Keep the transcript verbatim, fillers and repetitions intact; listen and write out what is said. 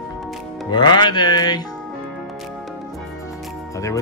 Where are they? Are they with